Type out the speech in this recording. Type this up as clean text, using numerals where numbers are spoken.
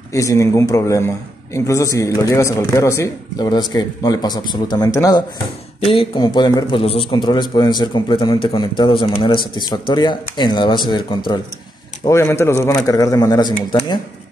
y sin ningún problema. Incluso si lo llegas a golpear o así, la verdad es que no le pasa absolutamente nada. Y como pueden ver, pues los dos controles pueden ser completamente conectados de manera satisfactoria en la base del control. Obviamente los dos van a cargar de manera simultánea.